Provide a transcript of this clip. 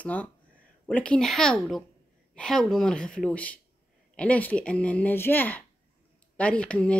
ولكن نحاولوا ما نغفلوش. علاش؟ لأن النجاح، طريق النجاح.